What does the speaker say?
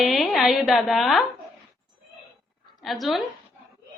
आयु दादा. अजून?